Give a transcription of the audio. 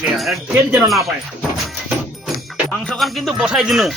টের যেন না পায়। মাংসখান কিন্তু বসাই দিনু।